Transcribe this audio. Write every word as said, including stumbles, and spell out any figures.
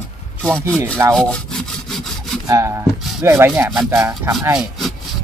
ช่วงที่เรา เลื่อยไว้เนี่ยมันจะทำให้